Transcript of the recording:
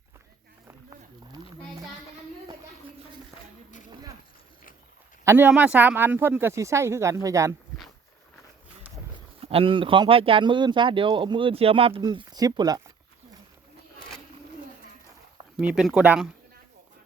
อันนี้เอามาสามอันเพิ่นก็สิใช้คือกันพระอาจารย์ อันของพระอาจารย์มื้ออื่นซะ เดี๋ยวมื้ออื่นเสียมาเป็น 10 พุ้นละ มีเป็นโกดัง